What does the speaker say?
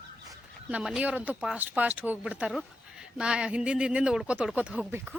ನಮ್ಮ ಮನೆಯವ್ರಂತೂ fast fast ಹೋಗ್ಬಿಡ್ತಾರು, ನಾ ಹಿಂದಿಂದ ಹಿಂದಿಂದ ಓಡ್ಕೋತ ಓಡ್ಕೋತ ಹೋಗಬೇಕು.